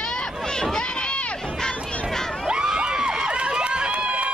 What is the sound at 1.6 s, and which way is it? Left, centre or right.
Crowd, left.